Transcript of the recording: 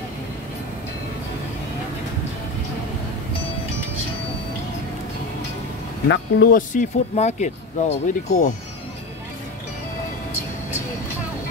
Naklua Seafood Market. Oh, really cool.